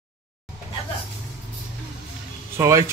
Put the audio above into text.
সবাই।